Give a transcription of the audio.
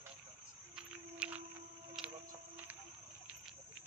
গাছ দেখতে পাচ্ছেন। কত।